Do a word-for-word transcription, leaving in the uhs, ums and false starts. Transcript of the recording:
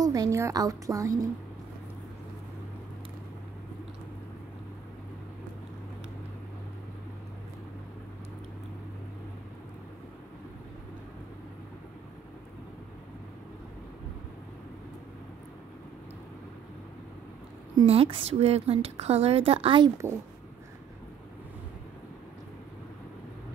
When you're outlining. Next, we are going to color the eyeball.